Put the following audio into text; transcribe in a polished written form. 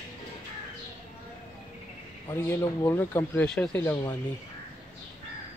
और ये लोग बोल रहे कंप्रेशर से लगवानी।